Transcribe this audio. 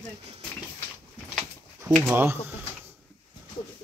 Fúha.